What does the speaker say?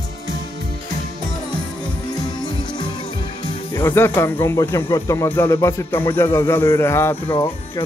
Az FM gombot nyomkodtam az előbb, azt hittem, hogy ez az előre-hátra.